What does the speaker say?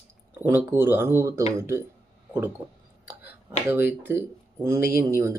உனக்கு ஒரு அனுபவத்தை வந்துட்டு கொடுக்கும். அதை வைத்து உன்னையும் நீ வந்து.